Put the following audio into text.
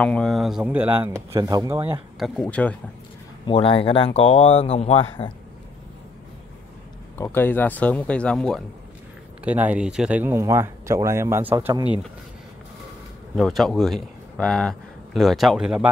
Trong giống địa lan truyền thống các bác nhé, các cụ chơi. Mùa này đang có ngồng hoa, có cây ra sớm, có cây ra muộn. Cây này thì chưa thấy có ngồng hoa. Chậu này em bán 600.000, nhổ chậu gửi, và lửa chậu thì là.